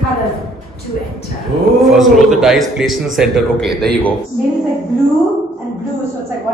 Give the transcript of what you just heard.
Colors to enter. Ooh. First roll the dice placed in the center. Okay, there you go. Maybe it's like blue and blue, so it's like one.